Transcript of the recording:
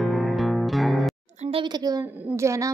अंडा भी तकरीबन जो है ना।